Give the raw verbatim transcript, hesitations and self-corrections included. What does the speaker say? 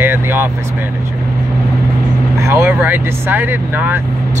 And the office manager. However, I decided not